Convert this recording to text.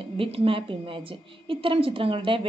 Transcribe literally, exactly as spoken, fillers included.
Bit മാപ്പ് image. ഇത്തരം ചിത്രങ്ങളുടെ.